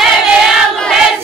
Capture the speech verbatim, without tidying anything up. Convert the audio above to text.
Semeando.